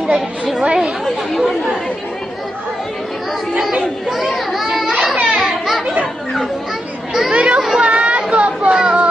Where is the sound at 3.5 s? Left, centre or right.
Centre.